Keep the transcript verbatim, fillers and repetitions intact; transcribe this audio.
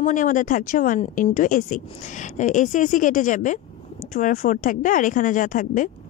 আমাদের থাকছে one into AC. AC AC কেটে যাবে, টু আর ফোর থাকবে, আর এখানে যা থাকবে।